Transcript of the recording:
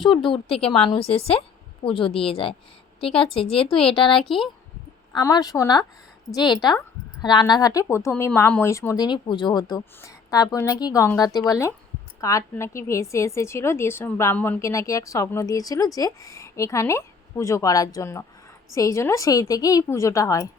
প্রচুর দূর থেকে মানুষ এসে পুজো দিয়ে যায়, ঠিক আছে। যেহেতু এটা নাকি আমার শোনা যে এটা রানাঘাটে প্রথমেই মা মহিষমর্দিনী পুজো হতো। তারপর নাকি গঙ্গাতে বলে কাঠ নাকি ভেসে এসেছিলো, দিয়ে ব্রাহ্মণকে নাকি এক স্বপ্ন দিয়েছিল যে এখানে পুজো করার জন্য, সেই জন্য সেই থেকে এই পুজোটা হয়।